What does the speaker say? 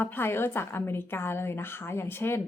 ซัพพลายเออร์จากอเมริกาเลยนะคะ อย่างเช่น